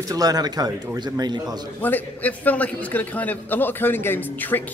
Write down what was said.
To learn how to code, or is it mainly puzzles? Well, it felt like it was going to kind of... A lot of coding games trick